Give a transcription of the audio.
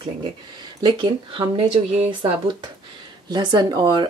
लेंगे। लेकिन हमने जो ये साबुत लहसुन और